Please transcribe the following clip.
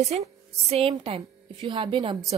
In same time, if you have been observed.